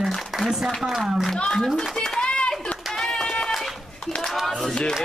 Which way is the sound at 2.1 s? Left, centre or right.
Left.